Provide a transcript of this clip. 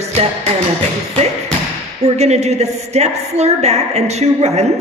Step and a basic. We're gonna do the step slur back and two runs.